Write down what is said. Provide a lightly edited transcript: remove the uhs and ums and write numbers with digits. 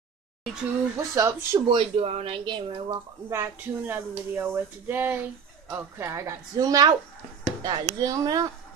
YouTube, what's up? It's your boy Duo9 Gamer, and welcome back to another video where today, okay, I got zoom out,